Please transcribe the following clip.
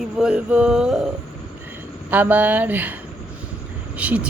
বলবো, আমার।